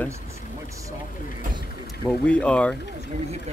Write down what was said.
But we are.